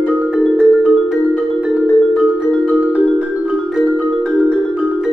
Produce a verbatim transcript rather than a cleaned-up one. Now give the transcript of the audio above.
(no speech)